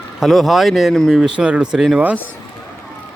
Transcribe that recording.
Hello hi, నేను మీ విశ్వనరుడు శ్రీనివాస్.